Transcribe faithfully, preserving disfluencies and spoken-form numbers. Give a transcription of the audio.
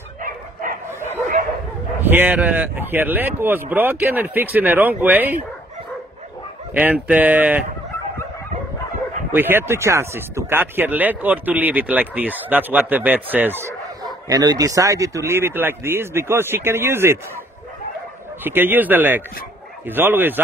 Her, uh, her leg was broken and fixed in the wrong way. And uh, we had two chances, to cut her leg or to leave it like this. That's what the vet says. And we decided to leave it like this because she can use it. She can use the leg. It's always